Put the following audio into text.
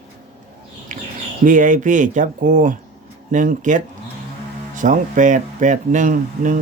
VIP จับคู่ 17 28 81 1